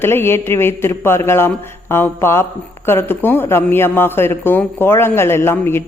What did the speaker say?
ஏற்றி வைத்திருப்பார்களாம். பார்க்கறதுக்கும் ரம்யமாக இருக்கும். கோலங்கள் எல்லாம்.